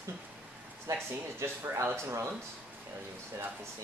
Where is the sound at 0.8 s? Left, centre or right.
Right.